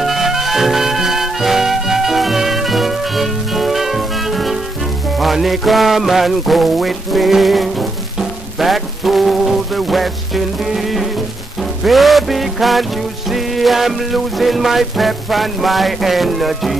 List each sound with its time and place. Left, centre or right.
0.0 s music: centre